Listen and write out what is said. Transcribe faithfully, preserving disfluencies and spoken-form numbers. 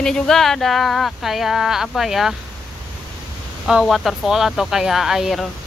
Ini juga ada kayak apa ya, uh, waterfall atau kayak air.